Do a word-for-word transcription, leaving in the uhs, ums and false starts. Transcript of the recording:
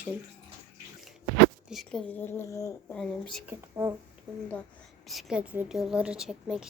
Bisiklet videoları, yani bisiklet olduğunda bisiklet videoları çekmek.